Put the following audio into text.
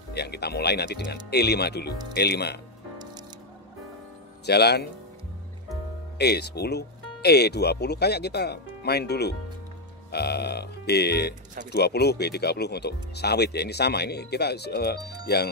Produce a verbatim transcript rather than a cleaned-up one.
Yang kita mulai nanti dengan E lima dulu, E lima. Jalan E sepuluh, E dua puluh, kayak kita main dulu. B dua puluh, B tiga puluh untuk sawit ya, ini sama, ini kita uh, yang